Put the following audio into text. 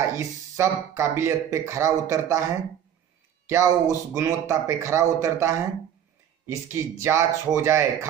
इस सब काबिलियत पे खरा उतरता है? क्या वो उस गुणवत्ता पे खरा उतरता है? इसकी जांच हो जाए।